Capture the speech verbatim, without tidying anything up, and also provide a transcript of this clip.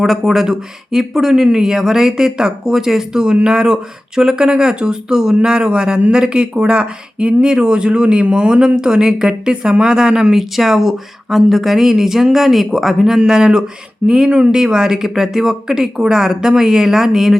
చూడకూడదు. ఇప్పుడు నిన్ను ఎవరైతే తక్కువ చేస్తూ ఉన్నారో, చులకనగా చూస్తూ ఉన్నారో వారందరికీ కూడా ఇన్ని రోజులు నీ మౌనంతోనే గట్టి సమాధానం ఇచ్చావు. అందుకని నిజంగా నీకు అభినందనలు. నీ నుండి వారికి ప్రతి ఒక్కటి కూడా అర్థమయ్యేలా నేను.